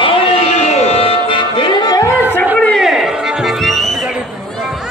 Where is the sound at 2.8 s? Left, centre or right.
Centre.